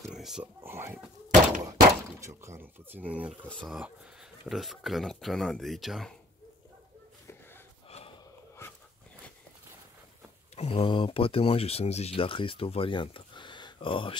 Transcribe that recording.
Trebuie să mai bat cu ciocanul puțin în el, că s-a răscănat de aici. Poate mă ajut să-mi zici dacă este o variantă.